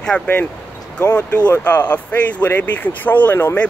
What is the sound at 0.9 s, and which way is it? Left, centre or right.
Speech, centre.